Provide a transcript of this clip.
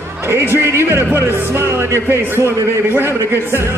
Adrian, you better put a smile on your face for me, baby. We're having a good time.